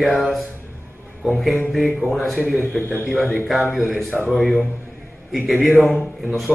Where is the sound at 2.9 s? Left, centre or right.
Left.